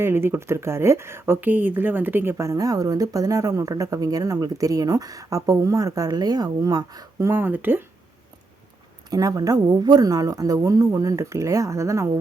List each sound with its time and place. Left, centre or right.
0.0 s speech: right
2.4 s speech: right
7.3 s speech: right
9.0 s speech: right